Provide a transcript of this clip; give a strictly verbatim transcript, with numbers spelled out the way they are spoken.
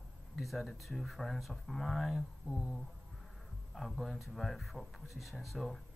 These are the two friends of mine who are going to vie for position. So.